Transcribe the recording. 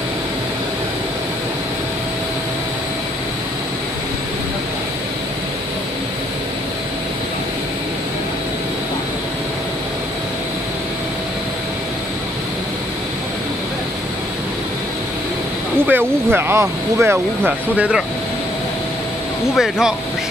505块啊，505块，蔬菜袋，500长。